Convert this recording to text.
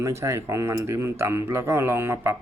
ไม่ใช่ของมันหรือมันต่ำเราก็ลองมาปรับ